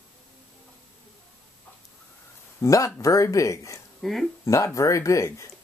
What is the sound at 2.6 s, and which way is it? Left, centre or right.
Speech, left.